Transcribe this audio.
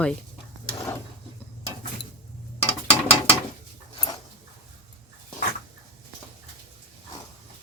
হয়।